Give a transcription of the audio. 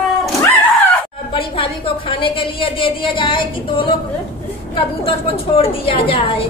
बड़ी भाभी को खाने के लिए दे दिया जाए कि दोनों कबूतर को छोड़ दिया जाए।